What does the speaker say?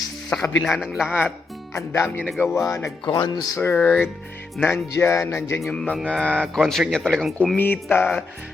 Sa kabila ng lahat, ang dami niya nagawa, nag-concert, nandyan yung mga concert niya talagang kumita.